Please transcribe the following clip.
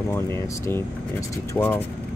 Come on, nasty. Nasty 12.